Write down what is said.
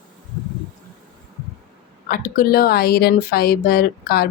అటుకుల్లో iron, fibre,